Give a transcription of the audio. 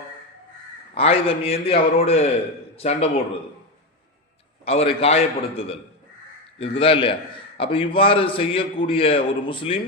ஆயுதம் ஏந்தி அவரோடு சண்டை போடுறது, அவரை காயப்படுத்துதல் இருக்குதா இல்லையா? அப்ப இவ்வாறு செய்யக்கூடிய ஒரு முஸ்லீம்.